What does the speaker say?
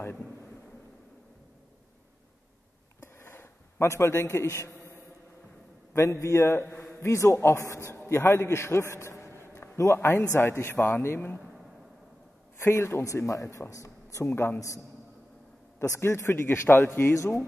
Manchmal denke ich, wenn wir, wie so oft, die Heilige Schrift nur einseitig wahrnehmen, fehlt uns immer etwas zum Ganzen. Das gilt für die Gestalt Jesu.